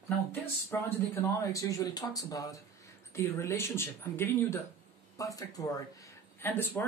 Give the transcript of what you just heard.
Now, this branch of the economics usually talks about the relationship. I'm giving you the perfect word, and this word